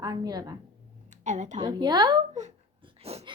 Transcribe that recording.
Almira ben. Yok Evet Almira. ya.